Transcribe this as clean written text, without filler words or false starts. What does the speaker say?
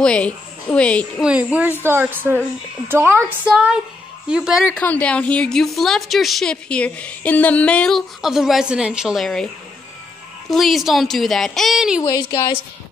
Wait, wait, wait, where's Darkseid? Darkseid? You better come down here. You've left your ship here in the middle of the residential area. Please don't do that. Anyways, guys.